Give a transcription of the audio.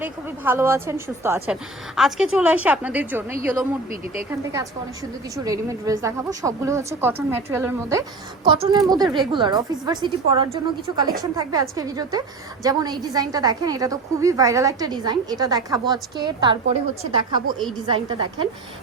খুবই ভালো আছেন, সুস্থ আছেন। আজকে চলে আসি আপনাদের জন্য ইয়েলো মুড বিডিতে। এখান থেকে আজকে অনেক সুন্দর কিছু রেডিমেড ড্রেস দেখাবো। সবগুলো হচ্ছে কটন ম্যাটেরিয়ালের মধ্যে, কটনের মধ্যে regular office varsity পরার জন্য কিছু কালেকশন থাকবে আজকে ভিডিওতে। যেমন এই ডিজাইনটা দেখেন, এটা তো খুবই ভাইরাল একটা ডিজাইন, এটা দেখাবো আজকে। তারপরে হচ্ছে দেখাবো এই ডিজাইনটা দেখেন।